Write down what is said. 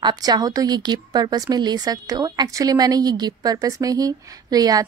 आप चाहो तो ये गिफ्ट पर्पस में ले सकते हो। एक्चुअली मैंने ये गिफ्ट पर्पस में ही लिया।